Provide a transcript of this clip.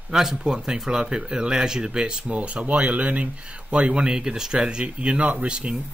The most important thing for a lot of people, it allows you to bet small. So while you're learning, while you're wanting to get a strategy, you're not risking